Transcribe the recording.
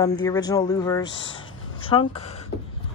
The original louvers trunk.